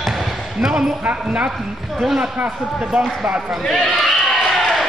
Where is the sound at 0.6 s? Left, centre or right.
Centre.